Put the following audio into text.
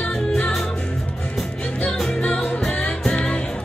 You don't know.